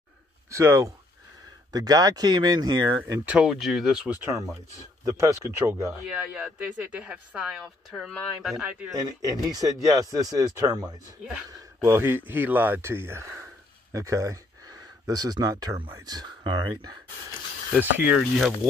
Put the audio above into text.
So the guy came in here and told you this was termites, the pest control guy. Yeah, they said they have sign of termite, but I didn't. And he said, yes, this is termites. Yeah. Well, he lied to you. Okay. This is not termites. All right. This here, you have